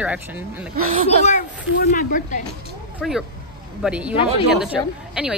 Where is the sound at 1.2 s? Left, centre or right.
Left.